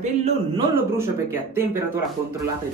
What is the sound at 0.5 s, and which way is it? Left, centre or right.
Speech, centre.